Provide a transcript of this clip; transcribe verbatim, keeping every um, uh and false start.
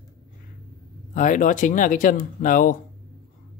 Đấy, đó chính là cái chân en o.